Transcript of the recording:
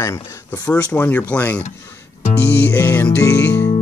The first one you're playing E, A, and D.